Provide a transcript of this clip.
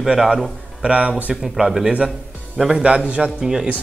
Liberaram para você comprar, beleza? Na verdade já tinha esse